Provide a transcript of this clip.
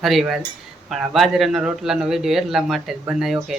ફરી વાર. પણ આ બાજરાના રોટલાનો વીડિયો એટલા માટે જ બનાવ્યો કે.